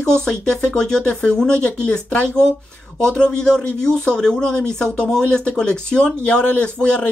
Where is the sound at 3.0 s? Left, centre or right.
Centre.